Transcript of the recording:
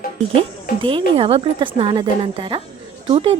ಹೀಗೆ ದೇವಿಯ ಅವಭೃತ ಸ್ನಾನದ ನಂತರ ತೂಟೆ.